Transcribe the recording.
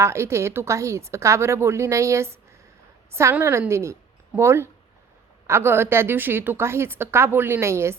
इथे तू काहीच का बरं बोलली नाही आहेस? सांग ना नंदिनी, बोल. अगं, त्या दिवशी तू काहीच का बोलली नाही आहेस?